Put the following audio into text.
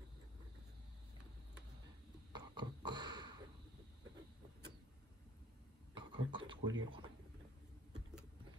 価格。価格ってこれでいいのかな。